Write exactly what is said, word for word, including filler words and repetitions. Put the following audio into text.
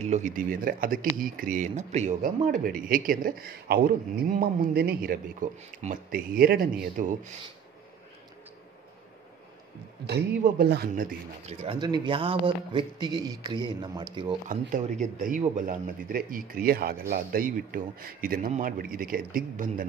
ಎಲ್ಲೋ ಇದ್ದೀವಿ ಅಂದರೆ ಅದಕ್ಕೆ ಈ ಕ್ರಿಯೆಯನ್ನು ಪ್ರಯೋಗ ಮಾಡಬೇಡಿ. ಏಕೆಂದರೆ ಅವರು ನಿಮ್ಮ ಮುಂದೆಯೇ ಇರಬೇಕು. ಮತ್ತು ಎರಡನೆಯದು, ದೈವ ಬಲ ಅನ್ನೋದೇನಾದರೂ ಇದ್ದರೆ, ಅಂದರೆ ನೀವು ಯಾವ ವ್ಯಕ್ತಿಗೆ ಈ ಕ್ರಿಯೆಯನ್ನು ಮಾಡ್ತೀರೋ ಅಂಥವರಿಗೆ ದೈವ ಬಲ ಅನ್ನೋದಿದ್ದರೆ ಈ ಕ್ರಿಯೆ ಆಗಲ್ಲ. ದಯವಿಟ್ಟು ಇದನ್ನು ಮಾಡಬೇಡಿ. ಇದಕ್ಕೆ ದಿಗ್ಬಂಧನ.